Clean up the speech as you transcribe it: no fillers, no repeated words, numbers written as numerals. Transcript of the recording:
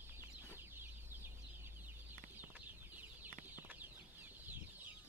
(no speech)